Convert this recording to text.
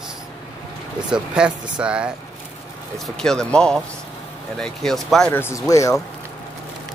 It's a pesticide. It's for killing moths, and they kill spiders as well.